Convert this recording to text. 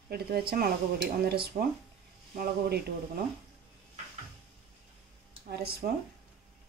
എടുത്തു വെച്ച മുളക് പൊടി 1.5 സ്പൂൺ മുളക് പൊടി ഇട്ട് കൊടുക്കണം. 1/2 സ്പൂൺ.